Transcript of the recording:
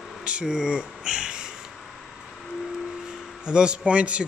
To those points, you